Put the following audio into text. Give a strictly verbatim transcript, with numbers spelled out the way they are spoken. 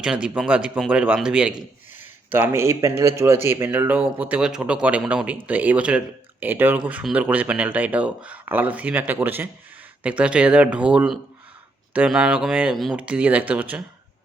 পিছনে দীপঙ্কর, দীপঙ্করের বান্ধবী আর কি। তো আমি এই প্যান্ডেলে চলে যাচ্ছি। এই প্যান্ডেলটাও প্রত্যেক বছর ছোটো করে মোটামুটি, তো এই বছর এটাও খুব সুন্দর করেছে প্যান্ডেলটা, এটাও আলাদা থিম একটা করেছে। দেখতে পাচ্ছ এদের ঢোল, তো নানা রকমের মূর্তি দিয়ে দেখতে পাচ্ছ।